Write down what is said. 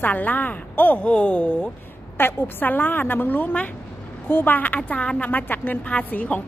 ซาล่าโอ้โห แต่อุปซาล่านะมึงรู้ไหมครูบาอาจารย์นะมาจากเงินภาษีของ